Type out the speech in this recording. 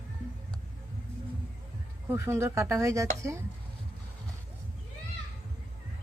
খুব সুন্দর কাটা হয়ে যাচ্ছে।